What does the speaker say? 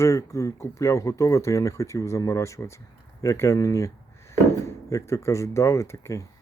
Вже купляв готове, то я не хотів заморачуватися. Яке мені, як то кажуть, дали, таке.